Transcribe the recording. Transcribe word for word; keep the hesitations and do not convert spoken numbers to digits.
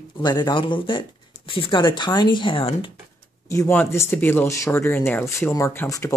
Let it out a little bit. If you've got a tiny hand, you want this to be a little shorter in there, it'll feel more comfortable.